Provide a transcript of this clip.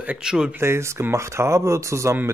Actual Plays gemacht habe, zusammen mit